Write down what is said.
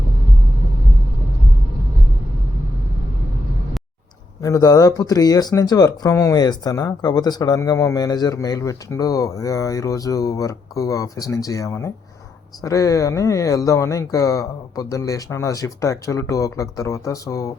నేను దాదాపు 3 ఇయర్స్ నుంచి work from home చేస్తాను. కాకపోతే సడన్గా మా మేనేజర్ మెయిల్ పెట్టిండు, ఈరోజు వర్క్ ఆఫీస్ నుంచి చేయమని. సరే అని వెళ్దామని ఇంకా పొద్దున్న లేచిన. నా shift actually 2 o'clock తర్వాత. సో.